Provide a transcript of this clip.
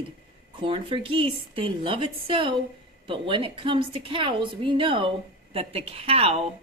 Corn for geese, they love it so, but when it comes to cows, we know that the cow